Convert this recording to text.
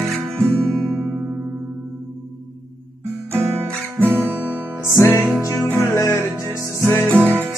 I sent you a letter just to say.